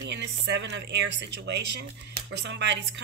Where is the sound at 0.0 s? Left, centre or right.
Right.